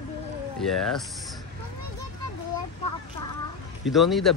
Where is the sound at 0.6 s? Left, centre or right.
Centre.